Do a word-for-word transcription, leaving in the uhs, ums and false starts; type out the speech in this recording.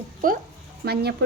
ഉപ്പ്, മഞ്ഞൾപ്പൊടി.